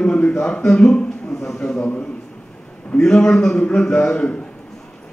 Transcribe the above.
మంది డాక్టర్లు మన సర్కార్ దవాఖానలో నిలబడుతుంది కూడా జాగలేదు.